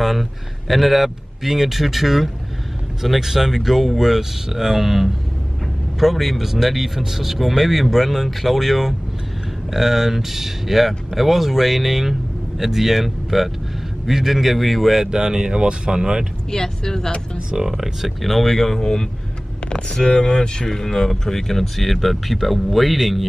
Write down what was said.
Fun. Ended up being a 2-2. So next time we go with probably with Nelly, Francisco, maybe Brandon, Claudio. And yeah, it was raining at the end, but we didn't get really wet, Danny. It was fun, right? Yes, it was awesome. So exactly. Now we're going home. It's I'm not sure, no, probably cannot see it, but people are waiting here.